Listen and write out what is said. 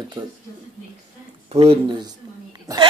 Pudding is.